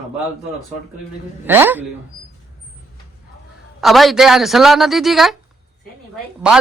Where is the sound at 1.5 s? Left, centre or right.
Centre.